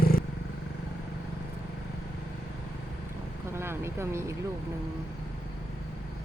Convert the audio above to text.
ข้างล่างนี้ก็มีอีกลูกหนึ่ง